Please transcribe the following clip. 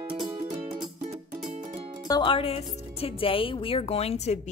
Hello artists, today we are going to